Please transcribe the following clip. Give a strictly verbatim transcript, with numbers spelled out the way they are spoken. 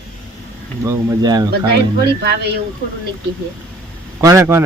બહુ મજા આવે ખાવાની. બધાને થોડી ભાવે એવું થોડું નક્કી છે. કોને કોને?